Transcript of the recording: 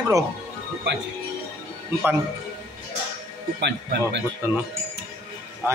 Bro? Fruit punch. Empan. Fruit punch, punch, oh, punch. Fruit punch, no?